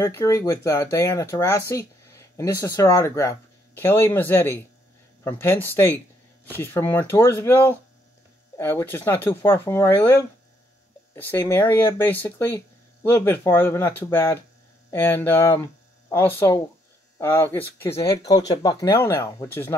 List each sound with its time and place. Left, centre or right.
0.0 s speech: centre